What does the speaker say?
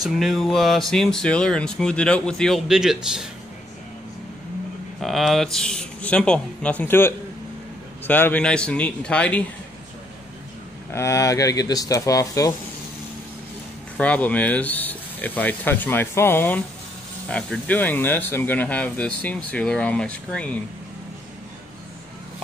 Some new seam sealer and smoothed it out with the old digits. That's simple, nothing to it. So that'll be nice and neat and tidy. I gotta get this stuff off though. Problem is, if I touch my phone after doing this, I'm gonna have the seam sealer on my screen.